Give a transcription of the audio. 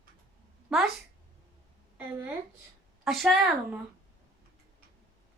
Baş. Evet. Aşağıya al onu.